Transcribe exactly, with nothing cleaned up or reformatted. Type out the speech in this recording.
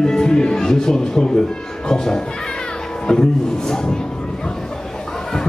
Europeans. This one's called the Cossack Groove.